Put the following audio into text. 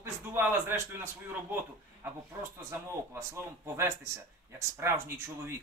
Пиздувала зрештою на свою роботу або просто замовкла, словом, повестися, як справжній чоловік.